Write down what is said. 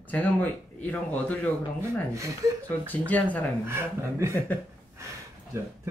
제가 뭐 이런 거 얻으려고 그런 건 아니고 저 진지한 사람입니다. 네. 자,